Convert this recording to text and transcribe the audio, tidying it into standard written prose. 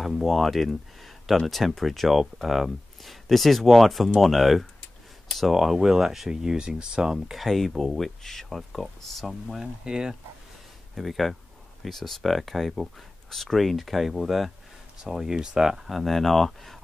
I haven't wired in, done a temporary job. This is wired for mono, so I will actually be using some cable, which I've got somewhere here. Here we go, piece of spare cable, screened cable there. So I'll use that, and then I'll